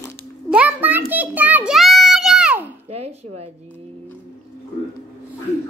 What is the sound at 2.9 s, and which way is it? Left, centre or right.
Speech, right.